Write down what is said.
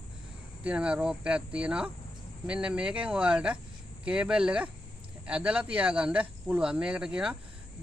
තියෙන මේ රෝප් එකක් තියෙනවා. මෙන්න මේකෙන් ඔයාලට කේබල් එක ඇදලා තියාගන්න පුළුවන්. මේකට කියනවා.